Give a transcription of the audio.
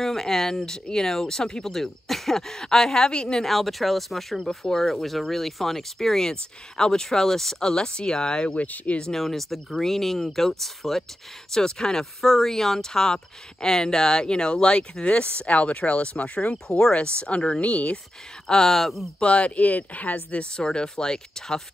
And, you know, some people do. I have eaten an Albatrellus mushroom before. It was a really fun experience. Albatrellus ellisii, which is known as the greening goat's foot. So it's kind of furry on top and, you know, like this Albatrellus mushroom, porous underneath, but it has this sort of like